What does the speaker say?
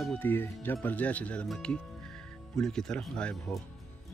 होती है जहाँ पर ज़्यादा से ज़्यादा मक्खी फूलों की तरफ गायब हो।